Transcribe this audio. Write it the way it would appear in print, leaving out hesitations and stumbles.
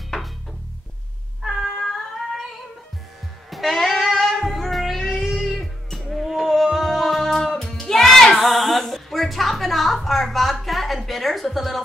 I'm every woman. Yes! We're topping off our vodka and bitters with a little